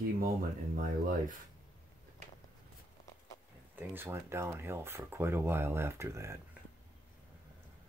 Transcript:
Key moment in my life. And things went downhill for quite a while after that.